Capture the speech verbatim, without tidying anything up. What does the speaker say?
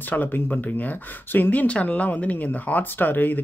இன்ஸ்டாவில் பிங் பண்ணுறீங்க. So Indian சேனல்லாம் வந்து நீங்கள் இந்த ஹாட் ஸ்டாரு இது.